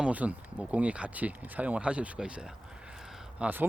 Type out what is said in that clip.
무슨 뭐 공이 같이 사용을 하실 수가 있어요.